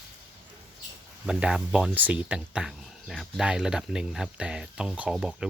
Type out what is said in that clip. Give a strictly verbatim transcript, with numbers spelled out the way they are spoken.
บรรดาบอนสีต่างๆนะครับได้ระดับหนึ่งนะครับ แต่ต้องขอบอกด้วย